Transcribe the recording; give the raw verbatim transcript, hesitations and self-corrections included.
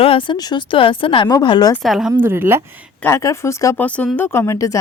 আছেন, সুস্থ আছেন। আমিও ভালো আছি আলহামদুলিল্লাহ। কার কার ফুচকা পছন্দ কমেন্টে।